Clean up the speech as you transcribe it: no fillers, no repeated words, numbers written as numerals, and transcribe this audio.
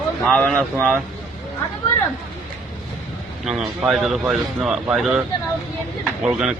Ne haber, nasılsın abi? Hadi buyurun. Yani faydalı, faydasını faydalı organik.